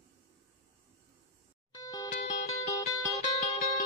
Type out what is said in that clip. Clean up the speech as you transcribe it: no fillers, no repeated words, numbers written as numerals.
(no speech)